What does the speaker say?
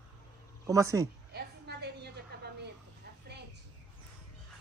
Como assim? Essa madeirinha de acabamento na frente.